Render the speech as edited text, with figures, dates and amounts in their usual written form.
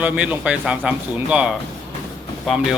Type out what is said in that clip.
เมตรลงไป 330 ก็ ความเร็ว